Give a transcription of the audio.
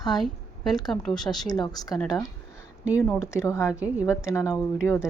Hi, welcome to Shashi vlogs Kannada. ನೀವು ನೋಡ್ತಿರೋ ಹಾಗೆ ಇವತ್ತಿನ ನಾವು ವಿಡಿಯೋದಲ್ಲಿ.